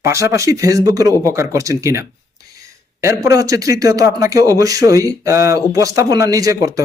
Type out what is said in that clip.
পাশাপাশি ফেসবুকেরও উপকার করছেন কিনা। এরপরে হচ্ছে তৃতীয়ত, আপনাকে অবশ্যই উপস্থাপনা নিজে করতে।